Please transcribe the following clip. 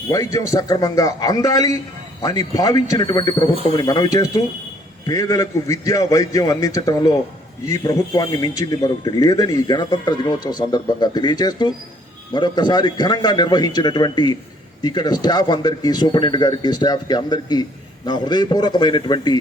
వైద్యం సక్రమంగా అందాలి అని భావించినటువంటి ప్రభుత్వం మనవి చేస్తూ, పేదలకు విద్యా వైద్యం అందించటంలో ఈ ప్రభుత్వాన్ని మించింది మరొకటి లేదని ఈ గణతంత్ర దినోత్సవం సందర్భంగా తెలియజేస్తూ, మరొకసారి ఘనంగా నిర్వహించినటువంటి ఇక్కడ స్టాఫ్ అందరికీ, సూపరింటెండెంట్ గారికి, స్టాఫ్కి అందరికీ నా హృదయపూర్వకమైనటువంటి.